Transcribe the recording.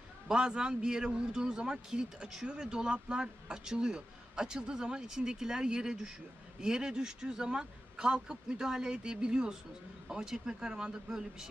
Bazen bir yere vurduğunuz zaman kilit açıyor ve dolaplar açılıyor. Açıldığı zaman içindekiler yere düşüyor. Yere düştüğü zaman kalkıp müdahale edebiliyorsunuz. Ama çekme karavanda böyle bir şey.